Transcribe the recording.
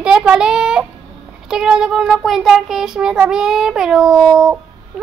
¿Vale? Estoy grabando con una cuenta que es mía también, pero.